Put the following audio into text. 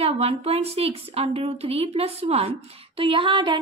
1.6 under root 3 plus 1। तो यहाँ।